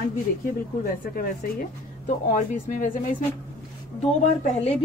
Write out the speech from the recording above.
भी देखिए बिल्कुल वैसा का वैसा ही है। तो और भी इसमें, वैसे मैं इसमें 2 बार पहले भी।